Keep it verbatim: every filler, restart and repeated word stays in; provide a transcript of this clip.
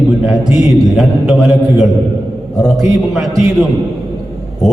അതീദ്, രണ്ട് മലക്കുകൾ, റഖീബും അതീദും.